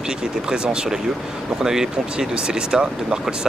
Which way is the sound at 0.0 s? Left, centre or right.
Centre.